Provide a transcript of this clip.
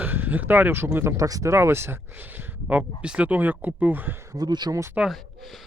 Гектарів, щоб вони там так стиралися. А після того, як купив ведучого моста,